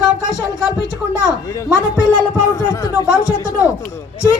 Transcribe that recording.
అవకాశాలు కల్పించకుండా మన పిల్లల భవిష్యత్తును.